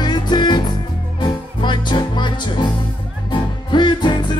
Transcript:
Greetings. Mic check, mic check. Greetings.